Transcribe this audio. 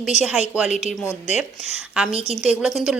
বেশি হাই কোয়ালিটির মধ্যে। আমি কিন্তু এগুলো কিন্তু।